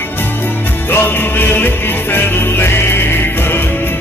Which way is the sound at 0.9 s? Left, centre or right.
Left.